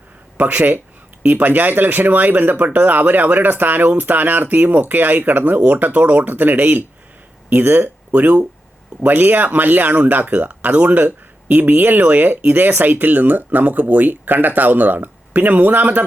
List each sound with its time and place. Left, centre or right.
0.3 s speech: right
8.1 s speech: right